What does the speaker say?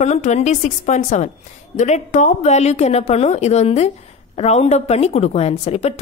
பண்ணும்? 26.7 இதோட டாப் வேல்யூக்கு என்ன பண்ணும்? இது வந்து ரவுண்ட் அப் பண்ணி கொடுக்கும் ஆன்சர். இப்போ.